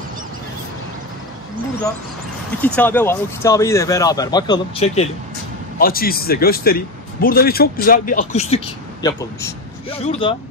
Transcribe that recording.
Burada bir kitabe var. O kitabeyi de beraber bakalım, çekelim. Açıyı size göstereyim. Burada bir çok güzel bir akustik yapılmış. Şurada.